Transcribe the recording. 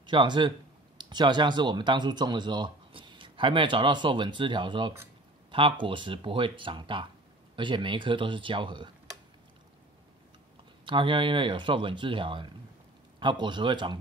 就好像是我们当初种的时候，还没有找到授粉枝条的时候，它果实不会长大，而且每一颗都是胶核。那现在因为有授粉枝条，它果实会长。